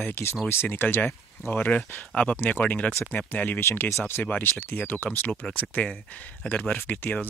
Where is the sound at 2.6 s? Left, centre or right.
Left.